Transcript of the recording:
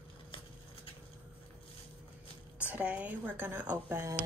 Today we're gonna open